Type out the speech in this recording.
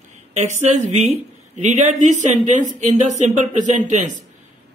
Exercise B. Rewrite this sentence in the simple present tense.